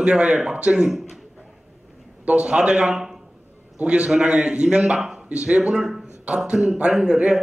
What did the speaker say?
현대화의 박정희, 또 4대강 국위선양의 이명박, 이 세 분을 같은 반열에.